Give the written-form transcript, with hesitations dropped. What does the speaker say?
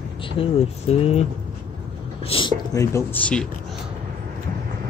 Character. I don't see it.